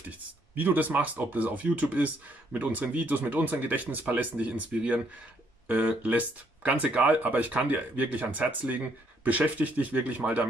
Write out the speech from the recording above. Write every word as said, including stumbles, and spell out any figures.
Wie du das machst, ob das auf YouTube ist, mit unseren Videos, mit unseren Gedächtnispalästen dich inspirieren äh, lässt, ganz egal, aber ich kann dir wirklich ans Herz legen, beschäftige dich wirklich mal damit.